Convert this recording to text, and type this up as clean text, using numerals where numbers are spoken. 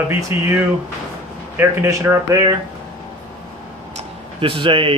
BTU air conditioner up there. This is a